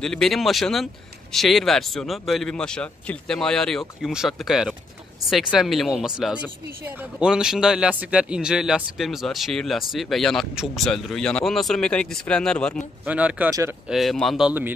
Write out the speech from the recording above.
Benim maşanın şehir versiyonu. Böyle bir maşa. Kilitleme ayarı yok. Yumuşaklık ayarı. 80 milim olması lazım. Hiçbir işe yaradı. Onun dışında lastikler, ince lastiklerimiz var. Şehir lastiği ve yanak çok güzel duruyor. Yanak. Ondan sonra mekanik disk frenler var. Ön arka mandallı mil.